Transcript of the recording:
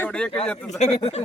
एवढं एकच येतं.